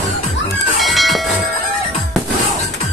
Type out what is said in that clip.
(no speech)